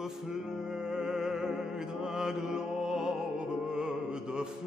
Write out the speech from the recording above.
Reflet d'un globe de.